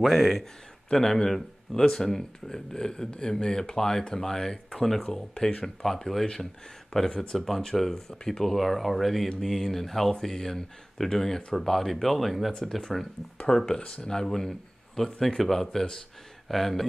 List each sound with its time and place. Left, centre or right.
0.0 s speech: centre
0.9 s speech: centre
6.9 s speech: left
7.3 s speech: centre
13.5 s speech: centre